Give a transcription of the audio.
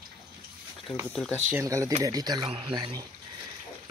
Betul-betul kasihan kalau tidak ditolong. Nah, ini.